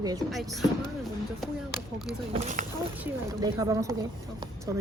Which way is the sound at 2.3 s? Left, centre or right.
Right.